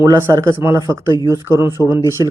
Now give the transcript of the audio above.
मुलासारखंच मला फक्त यूज करून सोडून देशील.